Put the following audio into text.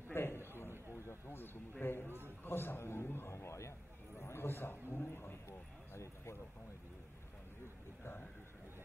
Père, c'est Crossarbourg. Crossarbourg est un.